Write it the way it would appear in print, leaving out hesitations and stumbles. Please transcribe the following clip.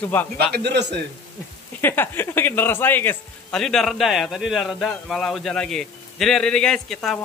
Coba Ini makin deres ya. Iya, makin deras lagi guys. Tadi udah reda ya, tadi udah reda malah hujan lagi. Jadi hari ini guys kita mau